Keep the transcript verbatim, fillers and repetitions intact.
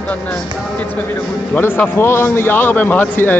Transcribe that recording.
Dann äh, geht's mir wieder gut. Du hattest hervorragende Jahre beim H C L.